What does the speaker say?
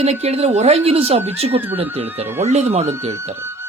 ಕೇಳಿದ್ರೆ ಹೊರಂಗಿನೂ ಸಹ ಬಿಚ್ಚಿ ಕೊಟ್ಬಿಡು ಅಂತ ಹೇಳ್ತಾರೆ, ಒಳ್ಳೇದು ಮಾಡು ಅಂತ ಹೇಳ್ತಾರೆ.